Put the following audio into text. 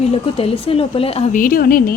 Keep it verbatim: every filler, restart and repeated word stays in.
వీళ్ళకు తెలిసే లోపలే ఆ వీడియోని.